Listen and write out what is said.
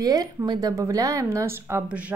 Теперь мы добавляем наш